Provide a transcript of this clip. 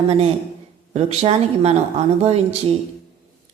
అనే వృక్షానికి మనం అనుభవించి.